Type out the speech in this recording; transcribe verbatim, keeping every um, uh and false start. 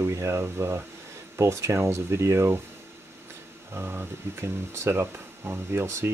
We have uh, both channels of video uh, that you can set up on the V L C.